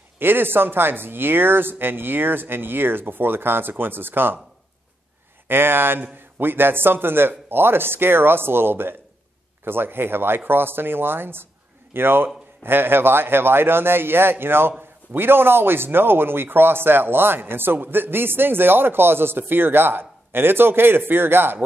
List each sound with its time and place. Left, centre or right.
0.2 s speech: right
5.5 s speech: right